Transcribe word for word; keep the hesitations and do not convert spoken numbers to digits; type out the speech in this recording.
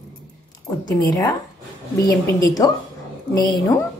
కొత్తిమీర, బియ్యం పిండితో నేను.